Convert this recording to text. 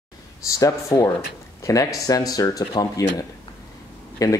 Step 4. Connect sensor to pump unit. In the